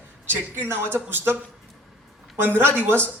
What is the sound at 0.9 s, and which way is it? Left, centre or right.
Speech, right.